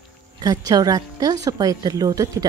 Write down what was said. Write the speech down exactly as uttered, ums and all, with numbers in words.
Kacau rata supaya telur tu tidak